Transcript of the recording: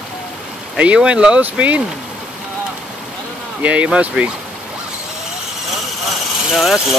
Are you in low speed? I don't know. Yeah, you must be. No, that's low.